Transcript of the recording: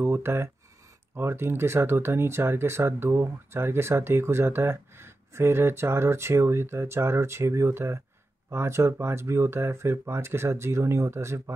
2 होता है, और 3 के साथ होता नहीं, 4 के साथ 2, 4 के साथ 1 हो जाता है, फिर 4 और 6 हो जाता है, 4 और 6 भी होता है, 5 और 5 भी होता है, फिर 5 के साथ 0 नहीं होता, सिर्फ।